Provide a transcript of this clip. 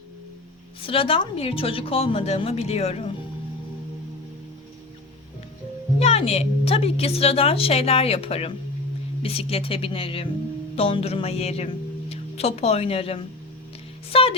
Sıradan bir çocuk olmadığımı biliyorum. Yani tabii ki sıradan şeyler yaparım. Bisiklete binerim, dondurma yerim, top oynarım. Sadece